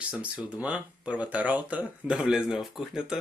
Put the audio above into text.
Съм си у дома. Първата работа да влезне в кухнята.